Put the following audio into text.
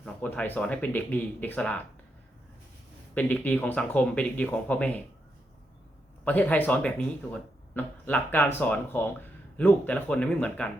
เนาะ คนไทยสอนให้เป็นเด็กดี เด็กฉลาด เป็นเด็กดีของสังคม เป็นเด็กดีของพ่อแม่ ประเทศไทยสอนแบบนี้ทุกคนเนาะ หลักการสอนของลูกแต่ละคนเนี่ยไม่เหมือนกัน